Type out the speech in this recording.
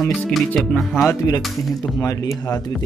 हम इसके नीचे अपना हाथ भी रखते हैं तो हमारे लिए हाथ भी।